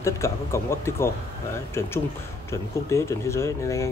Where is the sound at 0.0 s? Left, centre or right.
Centre.